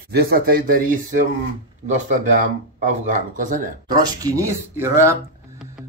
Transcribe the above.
Visą tai darysim nuostabiam afganų kazane. Troškinys yra.